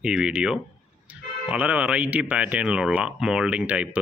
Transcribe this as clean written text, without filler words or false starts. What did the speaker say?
ഈ വീഡിയോ. വളരെ variety പാറ്റേണിലുള്ള moulding type.